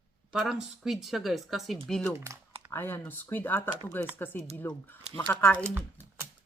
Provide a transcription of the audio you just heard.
Parang squid siya, guys, kasi bilog. Ayan, no, squid ata to, guys, kasi bilog. Makakain.